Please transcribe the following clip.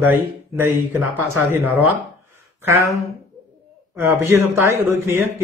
នៃគណៈបកសាធារណរដ្ឋខាងប្រជាធិបតេយ្យក៏ដូចគ្នា។